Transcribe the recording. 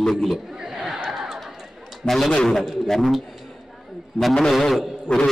ഇല്ലെങ്കിലും നല്ലത് എഴുതണം. കാരണം നമ്മള് ഒരു